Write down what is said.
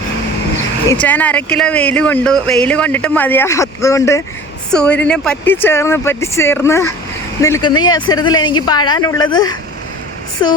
Ichan 1/2 kilo വെയിൽ കൊണ്ടിട്ട് മതിയാവാത്തത് കൊണ്ട് സൂര്യനെ പറ്റിച്ചേർന്ന് പറ്റിച്ചേർന്ന് നിൽക്കുന്ന ഈ അവസരത്തിൽ എനിക്ക് പാടാനുള്ളത്.